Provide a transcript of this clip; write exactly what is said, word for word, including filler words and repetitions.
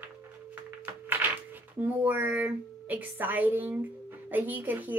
More exciting. Like you could hear.